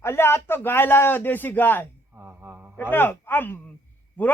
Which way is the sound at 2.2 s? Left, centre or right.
Right.